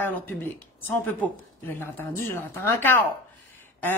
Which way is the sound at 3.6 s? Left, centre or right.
Centre.